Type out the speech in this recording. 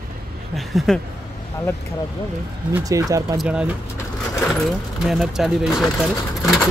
હાલત ખરાબ છે ભાઈ. નીચે 4-5 જણા છે. જો મહેનત ચાલી રહી છે અત્યારે નીચે.